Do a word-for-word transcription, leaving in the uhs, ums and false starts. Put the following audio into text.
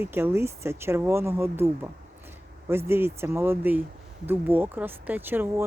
Велике листя червоного дуба. Ось дивіться, молодий дубок росте червоний.